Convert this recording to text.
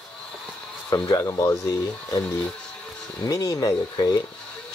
from Dragon Ball Z in the mini Mega Crate.